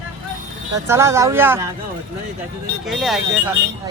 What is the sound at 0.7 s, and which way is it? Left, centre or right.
Speech, centre.